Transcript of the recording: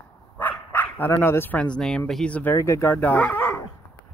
I don't know this friend's name, but he's a very good guard dog.